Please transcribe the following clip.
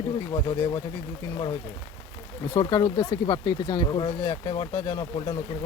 প্রতি বছর, এবছরই দু তিনবার হয়েছে। সরকারের উদ্দেশ্যে কি বার্তা দিতে চান? সরকারের যে একটাই বার্তা, যেন পোলটা নতুন করে।